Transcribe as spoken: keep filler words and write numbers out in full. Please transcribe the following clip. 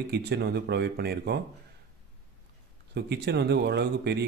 Kitchen வந்து provide பண்ணியிருக்கோம். So kitchen வந்து ஓரளவுக்கு பெரிய.